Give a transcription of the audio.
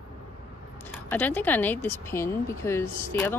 I don't think I need this pin because the other